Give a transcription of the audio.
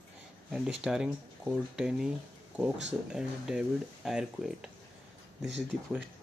And starring Courteney Cox and David Arquette. This is the